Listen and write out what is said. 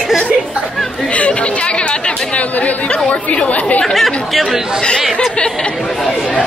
Talking about them and they're literally 4 feet away. I don't give a shit.